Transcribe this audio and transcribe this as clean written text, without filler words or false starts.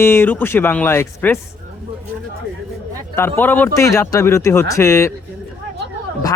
রূপসী Bangla express. তার পরবর্তী যাত্রা বিরতি হচ্ছে।